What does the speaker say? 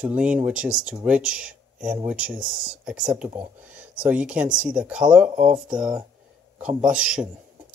Too lean, which is too rich, and which is acceptable. So you can see the color of the combustion.